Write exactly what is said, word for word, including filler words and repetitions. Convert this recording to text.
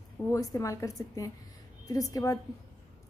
वो इस्तेमाल कर सकते हैं। फिर उसके बाद।